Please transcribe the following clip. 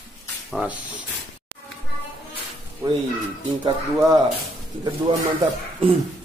Mas. Wih, tingkat 2. Tingkat 2 mantap.